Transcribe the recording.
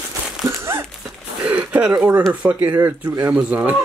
Had to order her fucking hair through Amazon.